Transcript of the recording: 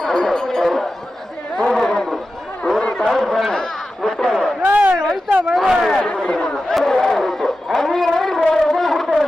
ஒரு டவர்.